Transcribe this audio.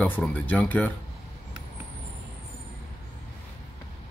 From the junkyard.